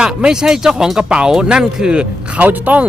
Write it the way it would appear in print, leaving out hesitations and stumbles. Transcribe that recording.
ไม่ใช่เจ้าของกระเป๋านั่นคือเขาจะต้อง